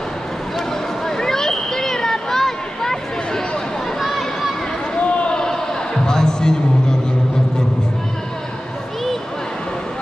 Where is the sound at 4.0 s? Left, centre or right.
Centre.